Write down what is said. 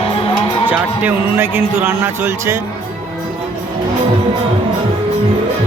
চারটে উনুনে কিন্তু রান্না চলছে।